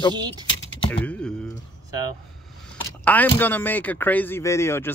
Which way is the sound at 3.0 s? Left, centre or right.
Centre.